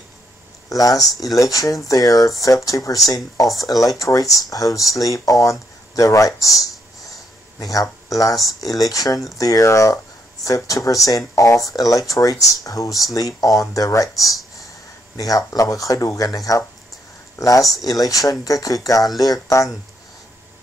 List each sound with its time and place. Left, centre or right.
0.7 s speech: left